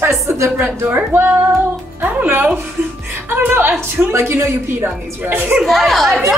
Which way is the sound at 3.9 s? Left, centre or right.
Right.